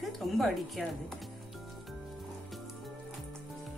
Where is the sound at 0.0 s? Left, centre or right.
Centre.